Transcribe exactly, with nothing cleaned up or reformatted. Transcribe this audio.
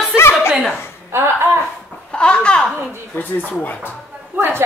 Si sopena. Ah ah. Ah ah. It is what? What?